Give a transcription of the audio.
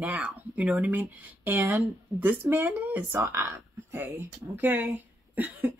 Now. You know what I mean? And this man is. So hey, okay.